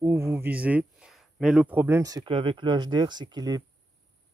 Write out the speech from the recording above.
où vous visez. Mais le problème, c'est qu'avec le HDR, c'est qu'il est